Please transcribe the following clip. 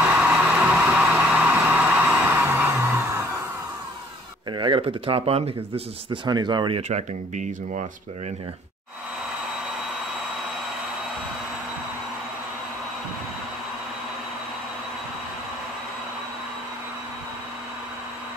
Anyway, I got to put the top on because this honey is already attracting bees and wasps that are in here.